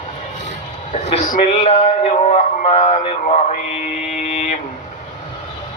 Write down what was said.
بسم الله الرحمن الرحيم.